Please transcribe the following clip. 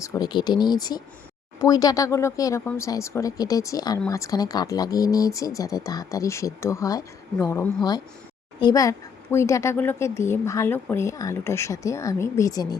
করে কেটে নিয়েছি। পুঁই ডাঁটাগুলোকে এরকম সাইজ করে কেটেছি আর মাঝখানে কাট লাগিয়ে নিয়েছি যাতে তাড়াতাড়ি সেদ্ধ হয়, নরম হয়। এবার পুঁই ডাঁটাগুলোকে দিয়ে ভালো করে আলুটার সাথে আমি ভেজে নিচ্ছি।